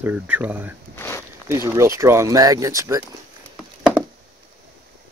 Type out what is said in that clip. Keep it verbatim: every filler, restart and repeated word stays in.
Third try. These are real strong magnets, but